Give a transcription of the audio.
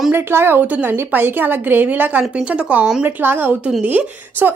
Omelette లాగా అవుతుందండి. పైకి అలా గ్రేవీలా కనిపించి అది ఒక ఆమ్లెట్ లాగా అవుతుంది. సో